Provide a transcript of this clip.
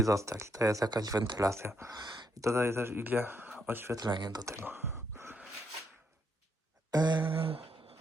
Zostać. To jest jakaś wentylacja. I tutaj też idzie oświetlenie do tego.